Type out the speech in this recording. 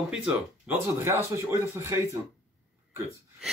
Pieter, wat is het raarste wat je ooit hebt gegeten? Kut.